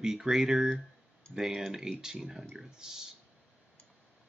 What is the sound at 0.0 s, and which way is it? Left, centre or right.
Speech, centre.